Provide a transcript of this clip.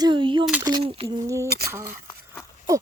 이연빈입니다.